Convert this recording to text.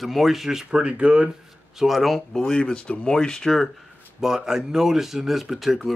The moisture's pretty good, so I don't believe it's the moisture, but I noticed in this particular